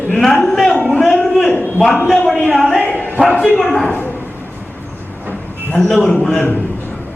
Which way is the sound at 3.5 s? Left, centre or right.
Centre.